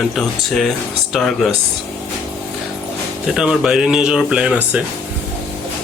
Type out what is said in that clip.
প্ল্যান্টটা হচ্ছে স্টার গ্রাস। এটা আমার বাইরে নিয়ে যাওয়ার প্ল্যান আছে।